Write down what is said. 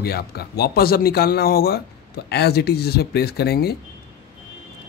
गया आपका। वापस जब निकालना होगा तो as it is इसमें प्रेस करेंगे।